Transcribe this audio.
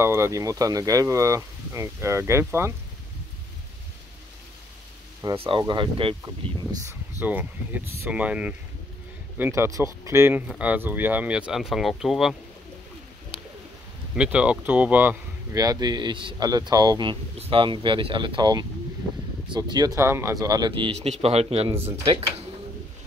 Oder die Mutter eine gelbe, gelb waren. Weil das Auge halt gelb geblieben ist. So, jetzt zu meinen Winterzuchtplänen. Also wir haben jetzt Anfang Oktober. Mitte Oktober werde ich alle Tauben, bis dahin werde ich alle Tauben sortiert haben. Also alle, die ich nicht behalten werde, sind weg.